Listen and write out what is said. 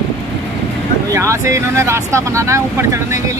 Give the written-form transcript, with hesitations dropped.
तो यहाँ से इन्होंने रास्ता बनाना है ऊपर चढ़ने के लिए।